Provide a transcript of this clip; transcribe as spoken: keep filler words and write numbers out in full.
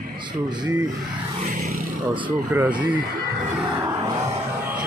څوک ځي او څوک راځي.